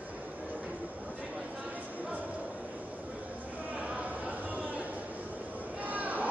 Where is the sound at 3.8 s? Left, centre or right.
Right.